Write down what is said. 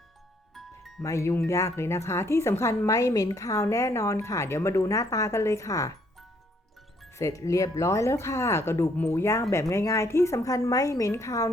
ไม่ยุ่งยากเลยนะคะ ที่สำคัญไม่เหม็นคาวแน่นอนค่ะ เดี๋ยวมาดูหน้าตากันเลยค่ะ เสร็จเรียบร้อยแล้วค่ะ กระดูกหมูย่างแบบง่ายๆ ที่สำคัญไม่เหม็นคาว